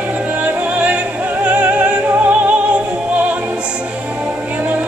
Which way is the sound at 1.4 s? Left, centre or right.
Right.